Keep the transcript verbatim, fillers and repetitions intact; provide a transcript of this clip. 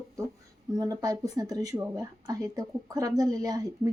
शकतो. म्हणून मला पायपुसण्या तरी शिवाव्या आहेत, त्या खूप खराब झालेल्या आहेत. मी.